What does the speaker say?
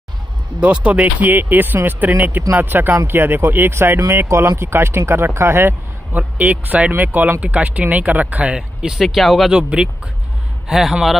दोस्तों देखिए इस मिस्त्री ने कितना अच्छा काम किया। देखो एक साइड में कॉलम की कास्टिंग कर रखा है और एक साइड में कॉलम की कास्टिंग नहीं कर रखा है। इससे क्या होगा, जो ब्रिक है हमारा।